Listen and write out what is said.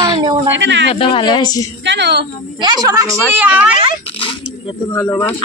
কত ভালোবাসি। কেন? এ সোনাক্ষী আয়। এত ভালোবাসি।